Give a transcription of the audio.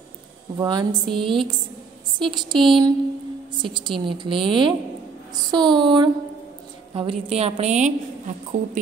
1 6 16, 16 એટલે 16. આવી રીતે આપણે આખું.